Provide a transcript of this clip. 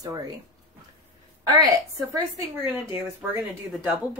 Story. Alright, so first thing we're going to do is we're going to do the double